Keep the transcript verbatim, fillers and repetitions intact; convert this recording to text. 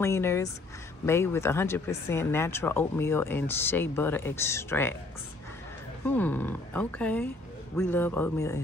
Cleaners made with one hundred percent natural oatmeal and shea butter extracts. Hmm, okay. We love oatmeal and